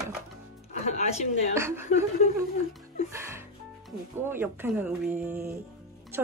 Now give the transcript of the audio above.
아쉽네요. 그리고 옆에는 우리.